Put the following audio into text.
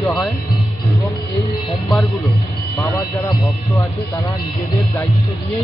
হয় এবং এই সোমবারগুলো বাবার যারা ভক্ত আছে তারা নিজেদের দায়িত্ব নিয়েই।